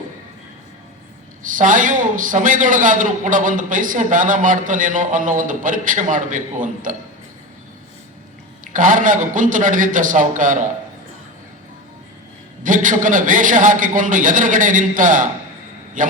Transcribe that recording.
ಸಾಯು ಸಮಯದೊಳಗಾದರೂ ಕೂಡ ಒಂದು ಪೈಸೆ ದಾನ ಮಾಡ್ತಾನೇನೋ ಅನ್ನೋ ಒಂದು ಪರೀಕ್ಷೆ ಮಾಡಬೇಕು ಅಂತ ಕಾರ್ನಾಗ ಕುಂತು ನಡೆದಿದ್ದ ಸಾಹುಕಾರ ಭಿಕ್ಷುಕನ ವೇಷ ಹಾಕಿಕೊಂಡು ಎದುರುಗಡೆ ನಿಂತ.